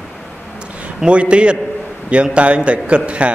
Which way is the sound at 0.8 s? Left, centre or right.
Right.